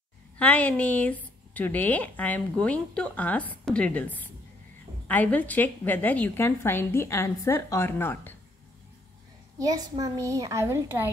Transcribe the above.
Hi Anees, today I am going to ask riddles. I will check whether you can find the answer or not. Yes, Mummy, I will try.